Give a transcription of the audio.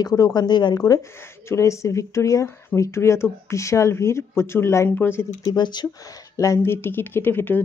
করে ওখান থেকে গাড়ি করে চলে এসেছে ভিক্টোরিয়া। ভিক্টোরিয়া তো বিশাল ভিড়, প্রচুর লাইন পড়েছে, দেখতেই পাচ্ছ। লাইন দিয়ে টিকিট কেটে ভেতরে।